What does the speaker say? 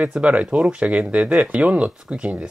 別払い登録者限定で4のつく日にです。